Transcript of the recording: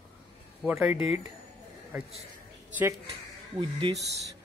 What I did, I checked with this.